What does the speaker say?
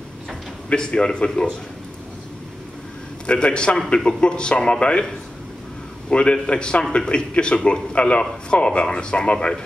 Hvis de hadde fått lov. Det er et eksempel på godt samarbeid, og det er et eksempel på ikke så godt eller fraværende samarbeid.